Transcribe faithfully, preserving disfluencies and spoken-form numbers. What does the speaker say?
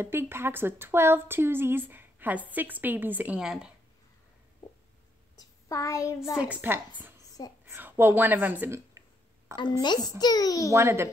The big packs with twelve Twozies has six babies and five, six pets. Six. Well, one of them's a, a mystery. One of the